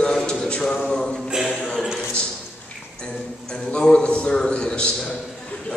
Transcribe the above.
Off to the trombone background mix and lower the third a half step.